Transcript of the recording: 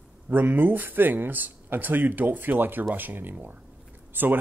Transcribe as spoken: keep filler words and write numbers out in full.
Remove things until you don't feel like you're rushing anymore. So what